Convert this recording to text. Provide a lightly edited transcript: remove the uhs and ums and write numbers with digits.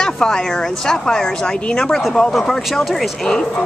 Sapphire, and Sapphire's ID number at the Baldwin Park Shelter is A4.